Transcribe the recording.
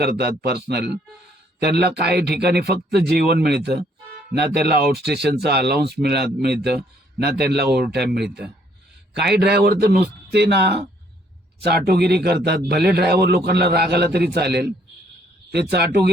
करतात पर्सनल, त्यांना काही ठिकाणी फक्त जेवण मिळतं ना, त्यांना आउटस्टेशनचं अलाउन्स मिळतं ना, त्यांना ओव्हरटाईम मिळतं. काही ड्रायव्हर तर नुसते ना चाटोगिरी करतात. भले ड्रायव्हर लोकांना राग आला तरी चालेल, ते चाटोगिरी.